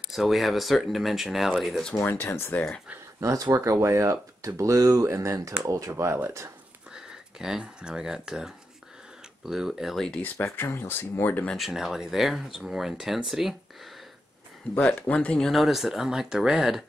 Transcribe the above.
So we have a certain dimensionality that's more intense there. Now let's work our way up to blue and then to ultraviolet. Okay, now we got blue LED spectrum. You'll see more dimensionality there. There's more intensity. But one thing you'll notice that unlike the red,